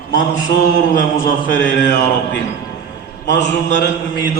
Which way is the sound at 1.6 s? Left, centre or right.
Left.